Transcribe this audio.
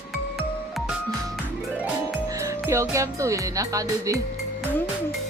เคี้ยวแก้มตุ๋ยเลยนะคะ ดูดิ